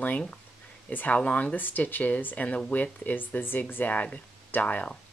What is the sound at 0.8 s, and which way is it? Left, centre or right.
Speech, left.